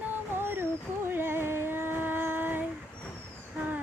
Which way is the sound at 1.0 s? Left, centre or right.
Right.